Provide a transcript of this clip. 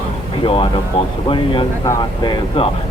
표하는 모습을 연상한 데서.